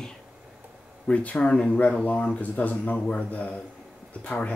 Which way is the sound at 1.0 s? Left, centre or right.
Centre.